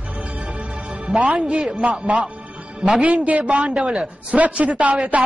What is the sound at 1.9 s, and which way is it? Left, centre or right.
A man's voice, right.